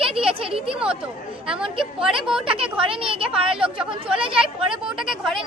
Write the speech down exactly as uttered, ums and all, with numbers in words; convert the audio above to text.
দিয়েছে রীতিমতো। এমনকি পরে বউটাকে ঘরে নিয়ে গিয়ে পাড়ার লোক যখন চলে যায়, পরে বউটাকে ঘরে।